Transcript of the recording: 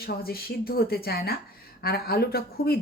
সহজে সিদ্ধ হতে চায় না, আর আলুটা খুবই